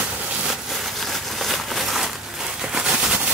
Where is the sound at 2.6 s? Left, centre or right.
Centre.